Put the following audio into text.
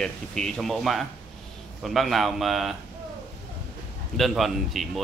Chi phí cho mẫu mã. Còn bác nào mà đơn thuần chỉ muốn.